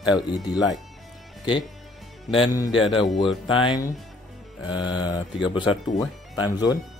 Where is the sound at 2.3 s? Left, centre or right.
Centre.